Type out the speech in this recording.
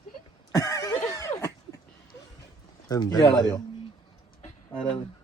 ഇയാളറിയോ? ആരാണ്?